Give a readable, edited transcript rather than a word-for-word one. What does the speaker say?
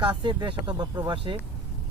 কাছে দেশ অথবা প্রবাসে।